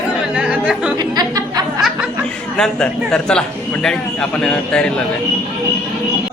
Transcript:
नंतर. तर चला मंडळी, आपण तयारीला लागूया.